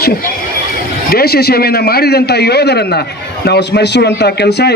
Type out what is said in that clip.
ದೇಶ ಸೇವೆಯನ್ನು ಮಾಡಿದಂಥ ಯೋಧರನ್ನ ನಾವು ಸ್ಮರಿಸುವಂತ ಕೆಲಸ.